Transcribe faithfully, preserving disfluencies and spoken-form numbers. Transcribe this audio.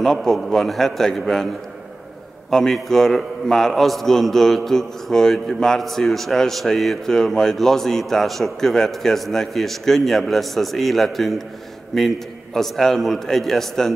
Napokban, hetekben, amikor már azt gondoltuk, hogy március elsejétől majd lazítások következnek, és könnyebb lesz az életünk, mint az elmúlt egy esztendőben.